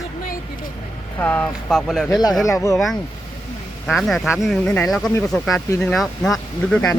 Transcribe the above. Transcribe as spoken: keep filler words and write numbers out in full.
ครับฝากไปแล้ว เห็นเราเห็นเราเวอร์วัง ถามหน่อยถามนิดนึงไหนๆเราก็มีประสบการณ์ปีหนึ่งแล้วเนาะฤดูกาล